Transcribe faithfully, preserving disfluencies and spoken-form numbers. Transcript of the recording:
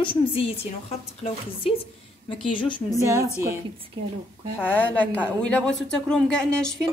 مزيتين، واخا تقلاو في الزيت ما كيجوش مزيتين. كيتكالو بحال هكا. وإلا بغيتو تاكلوهم كاع ناشفين.